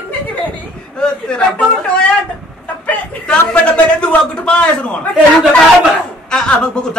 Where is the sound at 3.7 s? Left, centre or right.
Left.